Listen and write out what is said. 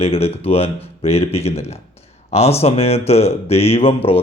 എടുക്കുവാൻ പ്രേരിപ്പിക്കുന്നില്ല. ആ സമയത്ത് ദൈവം.